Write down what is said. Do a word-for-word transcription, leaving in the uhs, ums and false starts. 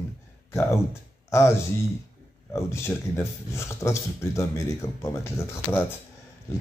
كعود âgé، عاود يشارك لنا في جوج خطرات في ال Prix d'Amérique، ربما ثلاثة خطرات.